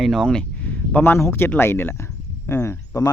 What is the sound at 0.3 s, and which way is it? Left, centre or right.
Speech, centre.